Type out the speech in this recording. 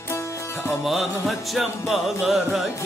Aman haçan bağlara.